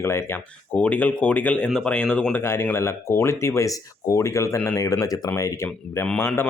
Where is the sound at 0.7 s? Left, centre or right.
Left.